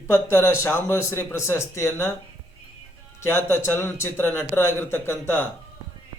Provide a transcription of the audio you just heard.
20ರ ಶಾಂಭವಿಶ್ರೀ ಪ್ರಶಸ್ತಿಯನ್ನು ಖ್ಯಾತ ಚಲನಚಿತ್ರ ನಟರಾಗಿರ್ತಕ್ಕಂಥ.